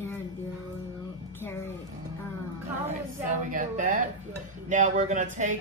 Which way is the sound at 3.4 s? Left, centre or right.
Right.